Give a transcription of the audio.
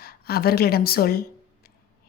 அவர்களிடம் சொல்.